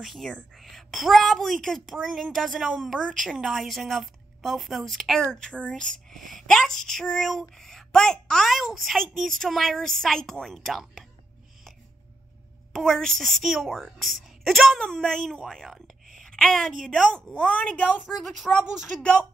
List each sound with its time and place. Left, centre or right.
0.0 s a woman's voice: centre
5.3 s speech: centre
6.1 s a woman's voice: centre
8.5 s a woman's voice: centre
12.7 s a woman's voice: centre
14.8 s a woman's voice: centre
17.3 s a woman's voice: left
18.0 s a woman's voice: centre
18.6 s speech: centre